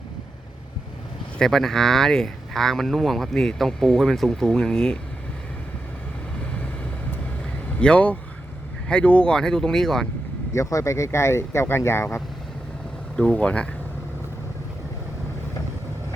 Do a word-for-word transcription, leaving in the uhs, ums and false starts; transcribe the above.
แต่ปัญหาดิทางมันน่วมครับนี่ต้องปูให้มันสูงๆอย่างนี้ เดี๋ยว ให้ดูก่อนให้ดูตรงนี้ก่อน เดี๋ยวค่อยไปใกล้ๆเจ้าก้านยาวครับ ดูก่อนฮะ